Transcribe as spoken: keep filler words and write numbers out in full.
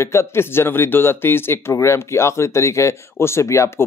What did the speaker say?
इकतीस जनवरी दो हज़ार तेईस एक प्रोग्राम की आखिरी तारीख है, उससे भी आपको।